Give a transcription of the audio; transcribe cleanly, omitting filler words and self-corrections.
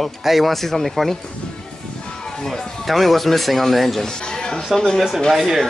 Hey, you want to see something funny? What? Tell me what's missing on the engine. There's something missing right here.